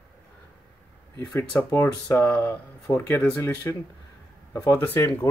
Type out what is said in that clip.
If it supports 4K resolution, for the same, go